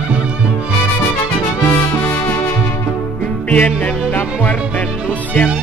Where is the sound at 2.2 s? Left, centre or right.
Left.